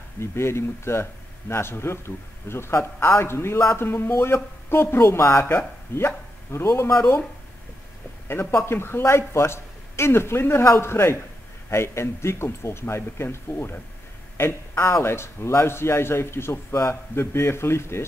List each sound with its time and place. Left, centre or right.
0.2 s a man's voice: left
8.3 s a man's voice: left